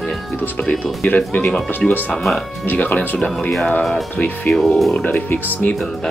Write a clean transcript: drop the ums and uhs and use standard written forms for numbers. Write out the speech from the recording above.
Gitu, seperti itu. Di Redmi 5 Plus juga sama. Jika kalian sudah melihat review dari FixMe tentang